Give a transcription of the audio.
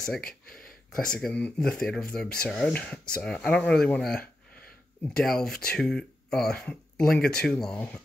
Classic in the theatre of the absurd. So I don't really want to linger too long.